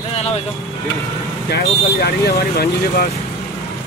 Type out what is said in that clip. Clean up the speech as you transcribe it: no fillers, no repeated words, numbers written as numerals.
चाय वो कल जा रही है हमारी भांजी के पास।